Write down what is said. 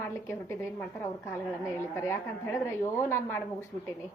ಮಾಡಲಿಕ್ಕೆ ಹೊರಟಿದ್ರೆ ಏನು ಮಾಡ್ತಾರೆ, ಅವ್ರ ಕಾಲುಗಳನ್ನು ಎಳಿತಾರೆ. ಯಾಕಂತ ಹೇಳಿದ್ರೆ, ಅಯ್ಯೋ ನಾನು ಮಾಡಿ ಮುಗಿಸ್ಬಿಟ್ಟೀನಿ.